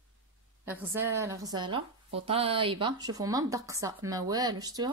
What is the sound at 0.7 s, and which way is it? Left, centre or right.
A woman's voice, centre.